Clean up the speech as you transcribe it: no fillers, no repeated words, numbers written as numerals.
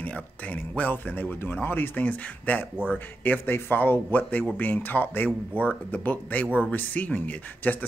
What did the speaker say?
Obtaining wealth, and they were doing all these things that were, if they followed what they were being taught, they were the book, they were receiving it. Just the